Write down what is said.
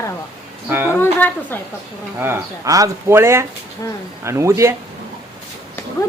करावा. करून राहतो स्वयंपाक करून. हा, आज पोळ्या आणि उद्या? रोज.